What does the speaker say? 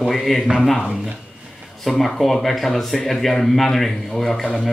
På egna namn. Så Mac Ahlberg kallade sig Edgar Mannering och jag kallar mig